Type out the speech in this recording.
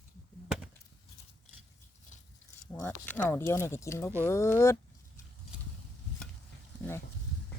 หัวเหงาเดียวเนี่ยก็กินบ่เบิด นี่